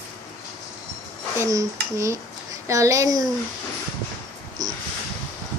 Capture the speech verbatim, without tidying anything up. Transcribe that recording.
เป็นนี้ เราเล่น